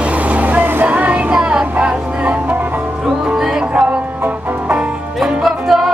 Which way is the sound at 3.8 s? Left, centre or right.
Right.